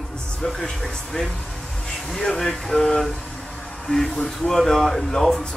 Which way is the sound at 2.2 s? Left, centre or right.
Centre.